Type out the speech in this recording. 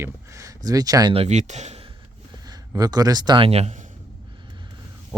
Звичайно, від використання.